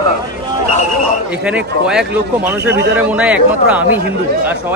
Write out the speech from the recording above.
এখানে কয়েক লক্ষ মানুষের ভিতরে মনে হয় একমাত্র আমি হিন্দু, আর সবাই।